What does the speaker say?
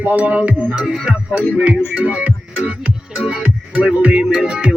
Полон нас захопив, пливли ми.